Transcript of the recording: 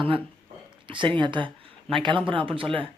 சரிங்க அத்தை, நான் கிளம்புறேன் அப்படின்னு சொல்ல.